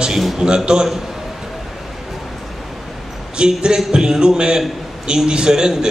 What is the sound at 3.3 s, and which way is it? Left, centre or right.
A man's voice, centre.